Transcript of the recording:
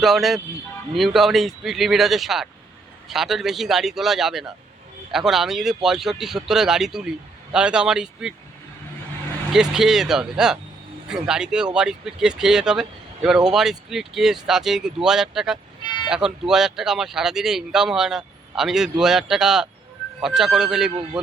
New টাউনে speed limit আছে 60, 60-এর বেশি গাড়ি তোলা যাবে না। এখন আমি যদি 65-70-এ গাড়ি তুলি তাহলে তো আমার স্পিড কেস খেয়ে যেতে হবে না, গাড়িতে over speed case খেয়ে যেতে হবে। এবার over speed case আছে 2000 টাকা। এখন 2000 টাকা আমার সারাদিনে ইনকাম হয় না। আমি যদি 2000 টাকা খরচা করে ফেলি।